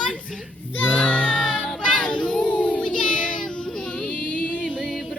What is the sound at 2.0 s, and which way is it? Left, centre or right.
Children playing, left.